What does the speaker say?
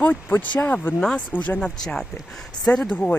Господь почав нас уже навчати серед горя.